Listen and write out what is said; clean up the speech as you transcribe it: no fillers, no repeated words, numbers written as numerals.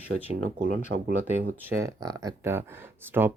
চিহ্ন, কোলন, সবগুলোতে হচ্ছে একটা স্টপ।